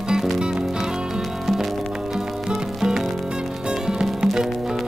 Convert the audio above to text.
(no speech)